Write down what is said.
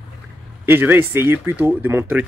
Et je vais essayer plutôt de m'entretenir.